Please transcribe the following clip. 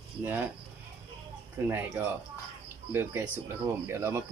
เนื้อ เครื่องในก็ เริ่มใกล้สุกแล้วครับผมเดี๋ยวเรามา